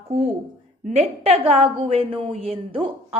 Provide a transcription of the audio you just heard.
ನೆಟ್ಟಗಾಗುವೆನು ಎಂದು.